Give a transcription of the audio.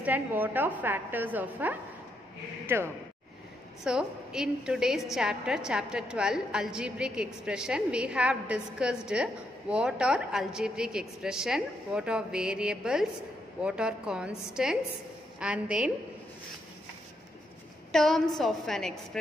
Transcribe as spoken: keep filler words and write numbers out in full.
Understand what are factors of a term. So in today's chapter, chapter twelve, algebraic expression, we have discussed what are algebraic expression, what are variables, what are constants, and then terms of an expression.